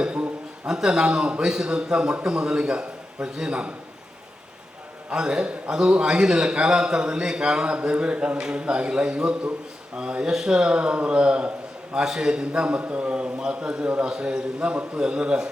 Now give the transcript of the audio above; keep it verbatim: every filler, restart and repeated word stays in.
ಅಂತ ನಾನು ಬಯಸಿದಂಥ ಮೊಟ್ಟ ಮೊದಲಿಗ ಪ್ರಜೆ ನಾನು. ಆದರೆ ಅದು ಆಗಿರಲಿಲ್ಲ. ಕಾಲಾಂತರದಲ್ಲಿ ಕಾರಣ ಬೇರೆ ಬೇರೆ ಕಾರಣಗಳಿಂದ ಆಗಿಲ್ಲ. ಇವತ್ತು ಯಶ್ ಅವರ ಆಶಯದಿಂದ ಮತ್ತು ಮಾತಾಜಿಯವರ ಆಶಯದಿಂದ ಮತ್ತು ಎಲ್ಲರ.